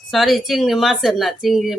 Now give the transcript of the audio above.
Sorry, চিংড়ি মাছের না, চিংড়ি।